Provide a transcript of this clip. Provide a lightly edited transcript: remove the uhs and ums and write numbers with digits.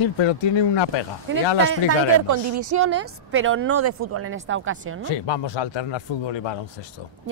Pero tiene una pega, Tiene ya la explicaremos. Que ver con divisiones, pero no de fútbol en esta ocasión, ¿no? Sí, vamos a alternar fútbol y baloncesto.